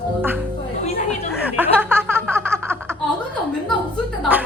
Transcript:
이상해졌는데요? 아, 근데 맨날 웃을 때 나.